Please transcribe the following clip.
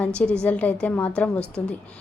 మంచి రిజల్ట్ అయితే మాత్రం వస్తుంది.